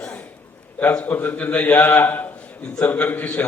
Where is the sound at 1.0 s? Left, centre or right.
Left.